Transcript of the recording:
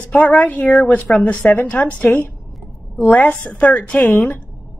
This part right here was from the 7 times t, less 13.